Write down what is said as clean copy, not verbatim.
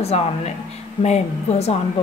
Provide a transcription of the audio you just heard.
Giòn này, mềm, vừa giòn vừa.